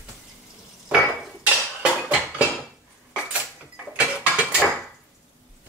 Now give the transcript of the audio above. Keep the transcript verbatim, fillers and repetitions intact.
(no speech)